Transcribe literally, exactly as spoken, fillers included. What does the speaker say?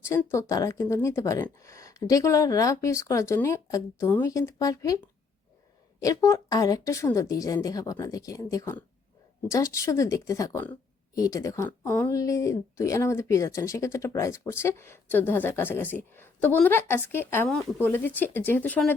তো তারা কিন্তু নিতে পারেন। Regular rough use করার জন্য একদমই কিন্তু পারফেক্ট। এরপর আর একটা সুন্দর ডিজাইন দেখাবো আপনাদেরকে। দেখুন, জাস্ট শুধু দেখতে থাকুন। এইটা দেখুন, অনলি দুই আনার মধ্যে পেয়ে যাচ্ছেন। সেক্ষেত্রে একটা প্রাইস পড়ছে চোদ্দো হাজার কাছাকাছি। তো বন্ধুরা, আজকে এমন বলে দিচ্ছি, যেহেতু স্বর্ণের।